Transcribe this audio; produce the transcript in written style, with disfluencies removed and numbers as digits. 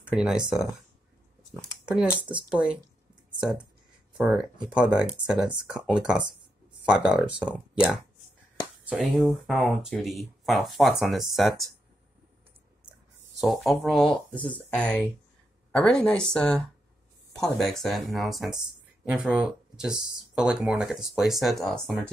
Pretty nice, pretty nice display set for a polybag set that's only costs $5. So yeah. So anywho, now on to the final thoughts on this set. So overall, this is a really nice polybag set, you know, since Infro just felt like more like a display set, similar to